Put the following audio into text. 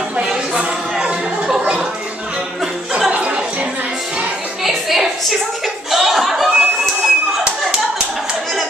You play safe. She's.